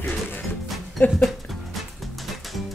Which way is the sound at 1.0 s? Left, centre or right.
Left.